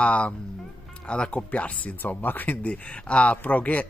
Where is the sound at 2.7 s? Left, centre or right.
Left.